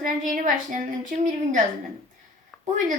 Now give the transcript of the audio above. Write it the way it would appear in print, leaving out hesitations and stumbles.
Satranca yeni başlayanlar için bir video hazırladım. Bu videoda